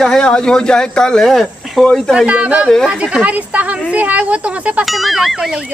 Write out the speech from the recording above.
चाहे आज हो चाहे कल है, होई तो है ना रे। आज का रिश्ता हमसे है, वो तोहसे पसे मजाक कर लई।